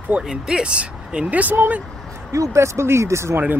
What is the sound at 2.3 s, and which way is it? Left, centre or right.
Speech, right.